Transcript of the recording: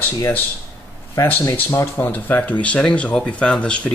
YCS Fascinate smartphone to factory settings. I hope you found this video